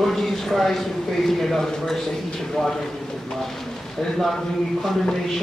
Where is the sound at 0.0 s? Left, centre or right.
Centre.